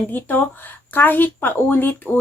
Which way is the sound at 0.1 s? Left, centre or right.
Left.